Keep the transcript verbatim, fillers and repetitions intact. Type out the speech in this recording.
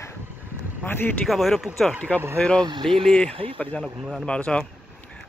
माथि टिका भएर पुग्छ, टिका भएर लेले है कतिजना घुम्नु जानुभएको छ।